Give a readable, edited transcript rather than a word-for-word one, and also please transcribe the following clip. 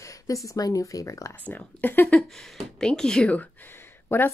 This is my new favorite glass now. Thank you. What else?